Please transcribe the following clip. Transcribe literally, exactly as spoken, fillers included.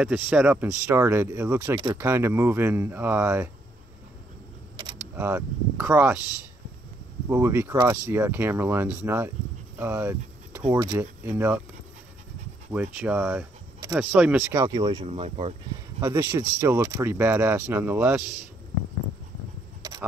Got this set up and started. It looks like they're kind of moving uh, uh, cross, what would be cross the uh, camera lens, not uh, towards it and up, which uh, a slight miscalculation on my part. Uh, this should still look pretty badass nonetheless.